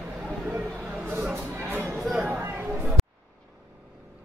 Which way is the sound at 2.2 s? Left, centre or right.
Right.